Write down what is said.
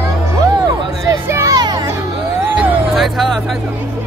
哦，谢谢。塞车了，塞车。